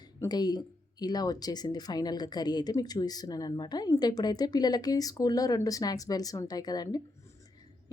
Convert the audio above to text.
ఇంకా ఇలా వచ్చేసింది ఫైనల్గా కర్రీ అయితే మీకు చూపిస్తున్నాను అనమాట. ఇంకా ఇప్పుడైతే పిల్లలకి స్కూల్లో 2 స్నాక్స్ బెల్స్ ఉంటాయి కదండి.